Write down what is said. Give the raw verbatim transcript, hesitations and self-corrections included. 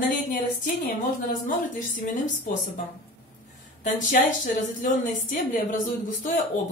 Однолетнее растение можно размножить лишь семенным способом. Тончайшие разветвленные стебли образуют густое облако.